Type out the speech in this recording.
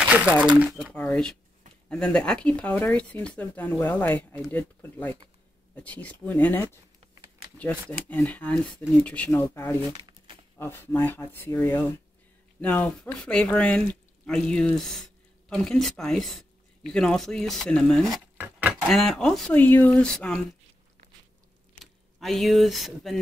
Put that in the porridge. And then the ackee powder, it seems to have done well. I did put like a teaspoon in it just to enhance the nutritional value of my hot cereal. Now for flavoring, I use pumpkin spice. You can also use cinnamon. And I also use vanilla.